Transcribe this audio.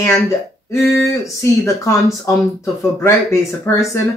En u ziet de kans om te verbruiken deze persoon.